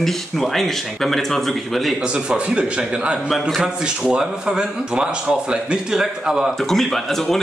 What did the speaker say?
Nicht nur ein Geschenk, wenn man jetzt mal wirklich überlegt. Das sind voll viele Geschenke in einem. Du kannst die Strohhalme verwenden, Tomatenstrauch vielleicht nicht direkt, aber der Gummiband, also ohne